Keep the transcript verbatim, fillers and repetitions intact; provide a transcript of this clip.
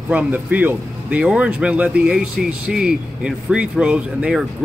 From the field. The Orangemen led the A C C in free throws, and they are